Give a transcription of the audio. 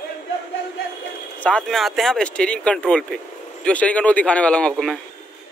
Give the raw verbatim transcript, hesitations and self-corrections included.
साथ में आते हैं अब स्टीयरिंग कंट्रोल पे, जो स्टीयरिंग कंट्रोल दिखाने वाला हूँ आपको मैं।